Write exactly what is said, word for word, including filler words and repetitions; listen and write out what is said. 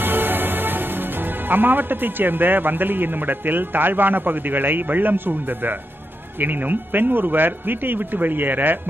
அம்மாவட்டத்தைச் சேர்ந்த வந்தலி என்னுமிடத்தில் தாழ்வான பகுதிகளை வெள்ளம் சூழ்ந்தது. எனினும் பெண் ஒருவர் வீட்டை விட்டு வெளியேற.